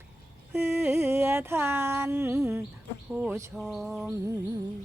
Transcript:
เพื่อท่านผู้ชม